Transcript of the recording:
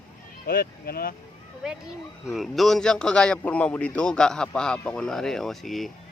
Ulit, gano'n na. Doon siyang kagaya porma mo dito, hapa-hapa kunwari. O, sige.